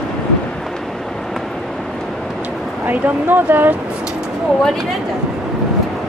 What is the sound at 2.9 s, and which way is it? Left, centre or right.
Speech, right.